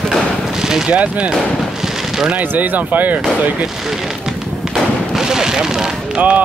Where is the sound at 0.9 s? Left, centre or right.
Right.